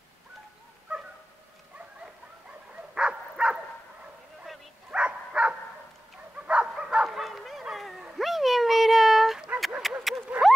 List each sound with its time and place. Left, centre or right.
2.9 s dog: centre
4.9 s dog: centre
7.1 s bow-wow: centre
8.2 s dog: centre
9.8 s a sound: centre
10.3 s a sound: right